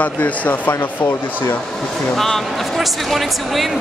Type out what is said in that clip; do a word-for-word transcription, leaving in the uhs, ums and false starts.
This uh, Final Four this year? Um, of course, we wanted to win.